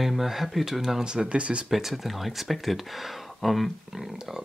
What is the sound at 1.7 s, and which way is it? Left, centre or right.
Speech, centre.